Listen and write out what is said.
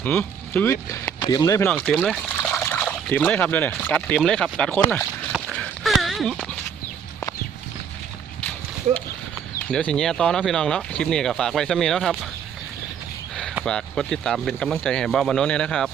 หืมเฮ้ยเตรียมเลยพี่น้องเตรียมเลย เตรียมเลยครับเดี๋ยวนี้กัดเตรียมเลยครับกัดคนน่ะ เดี๋ยวสิแย่ต่อเนาะพี่น้องเนาะคลิปนี้ก็ฝากไว้สักมีเนาะครับ ฝากกดติดตามเป็นกำลังใจให้บ้าวบานโนเนี่ยนะครับ